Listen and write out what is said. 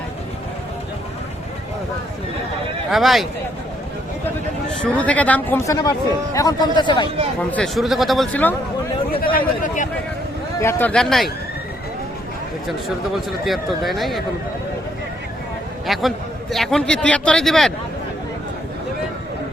হ্যাঁ ভাই, শুরু থেকে দাম কমছে না বাড়ছে? এখন কমতেছে ভাই। কমছে। শুরুতে কত বলছিল? 73 দেন নাই। দেখছেন, শুরুতে বলছিল 73, দেয় নাই। এখন এখন এখন কি 73-ই দিবেন?